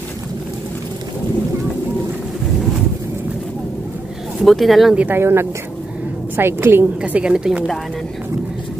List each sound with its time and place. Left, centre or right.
4.4 s speech: centre
4.9 s a woman's voice: right
5.2 s a woman's voice: right
7.0 s a woman's voice: centre